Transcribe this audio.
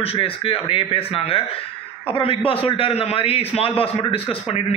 சுரேஷ்க்கு அப்படியே பேசினாங்க. அப்புறம் பிக் பாஸ் சொல்லிட்டார், இந்த மாதிரி ஸ்மால் பாஸ் மட்டும் டிஸ்கஸ் பண்ணிட்டு.